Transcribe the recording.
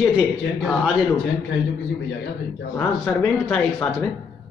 थे आधे लोग। चैन खींच दो, किसी भेजा गया फिर क्या? हाँ, सर्वेंट था एक साथ में।